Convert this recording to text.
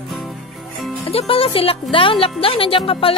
Andiyan pala si Lockdown. Lockdown, nandiyan ka pala.